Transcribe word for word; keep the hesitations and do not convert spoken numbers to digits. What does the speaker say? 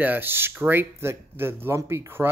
To scrape the, the lumpy crust.